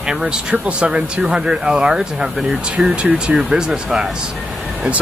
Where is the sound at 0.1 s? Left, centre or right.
Centre.